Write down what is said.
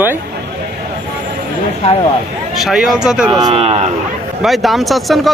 ভাই সাইওয়াল জাতের বাছুর। ভাই দাম চাচ্ছেন কত?